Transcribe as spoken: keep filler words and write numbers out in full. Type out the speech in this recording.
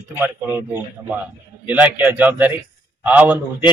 ಮಾಡಿಕೊಳ್ಳುವುದು ನಮ್ಮ ಇಲಾಖೆಯ ಜವಾಬ್ದಾರಿ. ಆ ಒಂದು ಉದ್ದೇಶ.